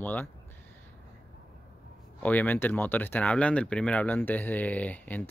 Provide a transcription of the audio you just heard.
Obviamente el motor está en hablante, el primer hablante es de entre